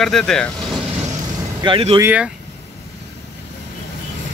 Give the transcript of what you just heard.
कर देते हैं। गाड़ी धोई है।